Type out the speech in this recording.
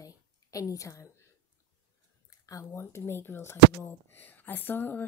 Anytime. I want to make Real Time Globe. I saw it on a